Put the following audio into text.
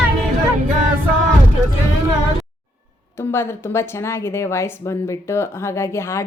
ತುಂಬ ಅಂದರೆ ತುಂಬ ಚೆನ್ನಾಗಿದೆ ವಾಯ್ಸ್ ಬಂದುಬಿಟ್ಟು. ಹಾಗಾಗಿ ಹಾಡು.